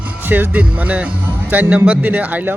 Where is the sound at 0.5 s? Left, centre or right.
Right.